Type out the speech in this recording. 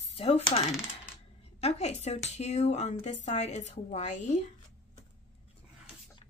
So fun. Okay, so 2 on this side is Hawaii.